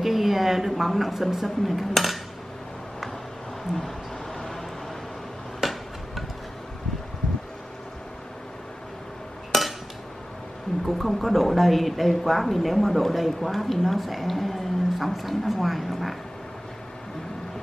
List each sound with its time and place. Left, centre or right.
0.0 s speech: centre
1.6 s speech: centre
4.3 s a sound: centre
5.6 s a sound: centre
9.5 s dishes: centre
10.9 s speech: centre